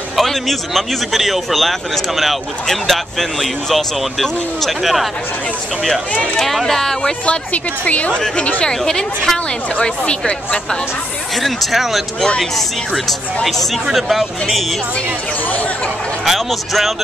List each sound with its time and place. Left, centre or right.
0.1 s speech: centre
6.4 s speech: centre
7.2 s a woman's voice: left
8.6 s speech: centre
9.8 s speech: left
11.3 s speech: centre
16.3 s a man's voice: centre